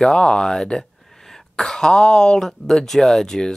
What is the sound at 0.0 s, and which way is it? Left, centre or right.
Speech, centre.